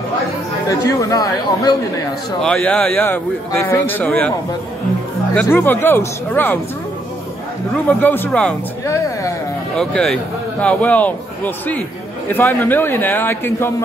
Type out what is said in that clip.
That you and I are millionaires. So Oh yeah. They think so, yeah. Rumor, but that rumor goes around. The rumor goes around. Yeah. Okay. Now, well, we'll see. If I'm a millionaire, I can come.